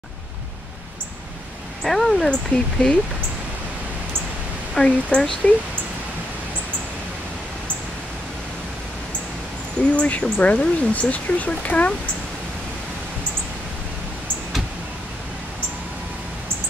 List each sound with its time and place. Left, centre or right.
1.8 s speech: centre
2.5 s speech: left
4.7 s speech: centre
9.9 s speech: left